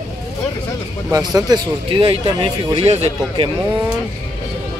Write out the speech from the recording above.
Bastante surtido ahí también figurillas de Pokémon.